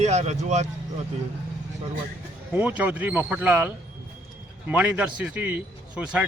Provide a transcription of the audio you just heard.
આ રજૂઆત હતી શરૂઆત? હું ચૌધરી મફતલાલ, મણિધર સિટી સોસાયટી.